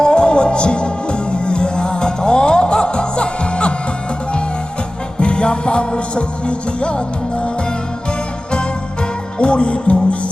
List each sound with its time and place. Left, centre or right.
0.0 s music: left
5.2 s music: left
9.4 s music: left